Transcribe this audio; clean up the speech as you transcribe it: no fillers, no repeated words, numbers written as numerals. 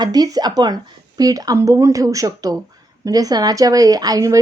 आधीच आपण पीठ आंबवून ठेवू शकतो. म्हणजे सणाच्या वेळी ऐनवेळी.